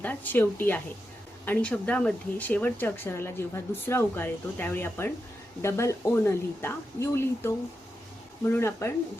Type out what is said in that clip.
शेवटी आहे आणि शब्दामध्ये शेवटच्या अक्षराला जेव्हा दुसरा उकार येतो, त्यावेळी आपण डबल ओ न लिहिता यू लिहितो. म्हणून आपण.